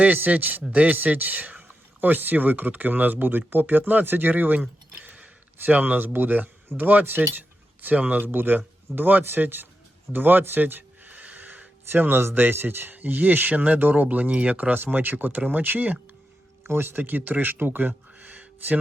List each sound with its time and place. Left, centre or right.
0.0 s speech: right
8.3 s speech: right
10.1 s a sound: right
11.9 s speech: right
16.6 s speech: right
16.9 s speech: right